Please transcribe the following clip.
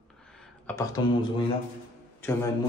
Appartement زوينة، ثمن.